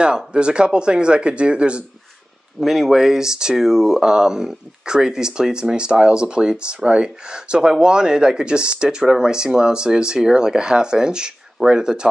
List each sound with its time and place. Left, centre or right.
0.0 s speech: centre
2.6 s speech: centre